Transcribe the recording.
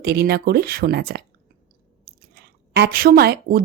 দেরি না করে শোনা যাক। একসময়।